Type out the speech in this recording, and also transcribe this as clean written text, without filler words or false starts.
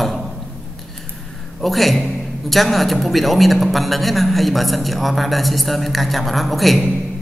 OK អញ្ចឹងចំពោះវីដេអូមានតែប៉ុណ្្នឹងឯណាហើយបើសិនជា all brother and sister មានការចាប់អារម្មណ៍ OK។